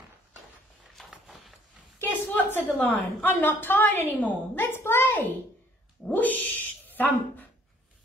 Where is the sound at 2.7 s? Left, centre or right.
Left.